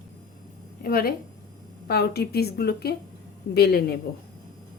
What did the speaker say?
এবারে পাউরুটির পিসগুলোকে বেলে নেব।